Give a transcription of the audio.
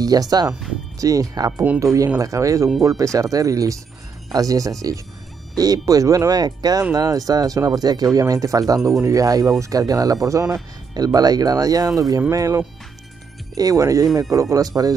Y ya está. Sí, apunto bien a la cabeza, un golpe certero y listo. Así de sencillo. Y pues bueno, ven acá, nada, esta es una partida que obviamente faltando uno y ya iba a buscar ganar la persona. El bala ahí granadeando, bien melo. Y bueno, yo ahí me coloco las paredes.